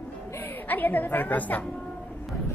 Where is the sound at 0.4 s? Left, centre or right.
Left.